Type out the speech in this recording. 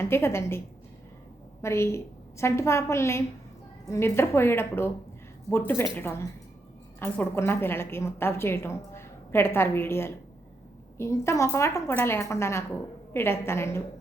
అంతే కదండి. మరి చంటి పాపల్ని నిద్రపోయేటప్పుడు బొట్టు పెట్టడం, వాళ్ళు పడుకున్న పిల్లలకి ముత్తాబు చేయటం పెడతారు వీడియోలు. ఇంత మొఖమాటం కూడా లేకుండా నాకు పెడేస్తానండి.